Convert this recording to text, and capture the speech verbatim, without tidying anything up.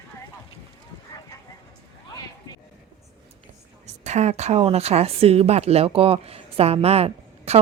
ค่าเข้านะคะ ซื้อบัตรแล้วก็สามารถเข้า